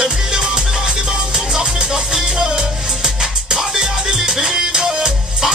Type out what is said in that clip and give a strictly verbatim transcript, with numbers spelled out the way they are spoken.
Them really want to ban the bank, cook up Mister Steve. All the all the living evil.